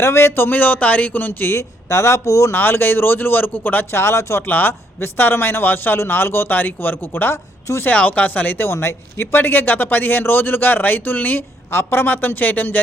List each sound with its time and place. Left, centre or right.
0.0 s speech: left
2.5 s speech: left
4.0 s speech: left
4.4 s speech: left
7.9 s speech: left
8.7 s speech: left
9.2 s speech: left